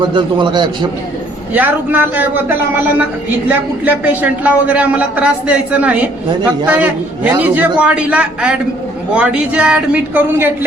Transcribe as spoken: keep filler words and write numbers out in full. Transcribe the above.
बद्दल तुम्हाला काय आक्षेप? या रुग्णालयाबद्दल आम्हाला ना, इथल्या कुठल्या पेशंटला वगैरे आम्हाला त्रास द्यायचा नाही. फक्त नाही, नाही, या हे- रुग्- या यांनी जे रुग्ण- बॉडीला ॲड बॉडी जे ॲडमिट करून घेतले.